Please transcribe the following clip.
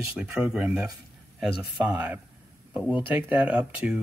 Programmed that as a 5, but we'll take that up to